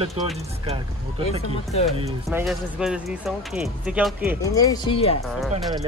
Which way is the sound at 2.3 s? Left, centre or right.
Centre.